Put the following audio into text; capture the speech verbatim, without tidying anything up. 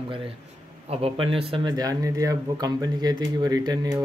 करेगा। अब अपन ने उस समय ध्यान नहीं दिया, वो कंपनी कहती कि वो रिटर्न नहीं हो।